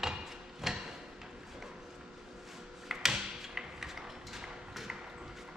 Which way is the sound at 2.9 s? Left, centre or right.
Centre.